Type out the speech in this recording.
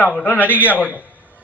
ஆகட்டும், நடிகை ஆகட்டும்.